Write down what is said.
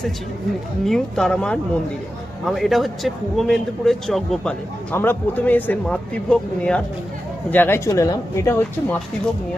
এসেছি নিউ তারামার মন্দিরে। এটা হচ্ছে পূর্ব মেদিনীপুরের চকগোপালে। আমরা প্রথমে এসে মাতৃভোগ নেওয়ার জায়গায় চলে এলাম। এটা হচ্ছে মাতৃভোগ নেওয়ার।